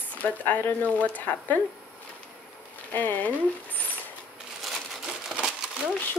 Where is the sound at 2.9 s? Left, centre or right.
Left.